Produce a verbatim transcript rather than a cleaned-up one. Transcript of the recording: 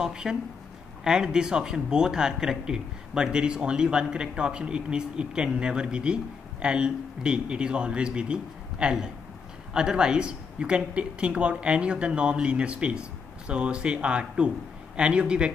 Option and this option both are corrected, but there is only one correct option. It means it can never be the L D, it is always be the L I. Otherwise you can think about any of the norm linear space. So say R two, any of the vector.